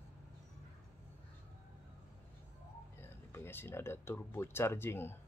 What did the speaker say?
Ya, di bagian sini ada turbo charging.